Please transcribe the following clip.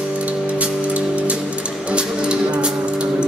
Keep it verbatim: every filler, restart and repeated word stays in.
(no speech)